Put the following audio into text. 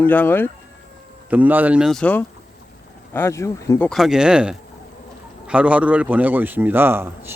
농장을 넘나들면서 아주 행복하게 하루하루를 보내고 있습니다.